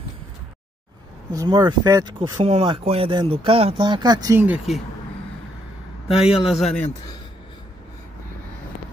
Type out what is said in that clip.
Os morféticos fumam maconha dentro do carro, tá uma caatinga aqui. Tá aí a lazarenta.